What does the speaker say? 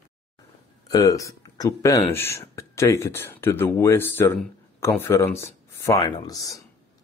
To punch a ticket to the Western Conference Finals.